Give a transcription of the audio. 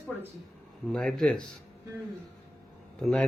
পরেছি। Night dress? হুম। তো night.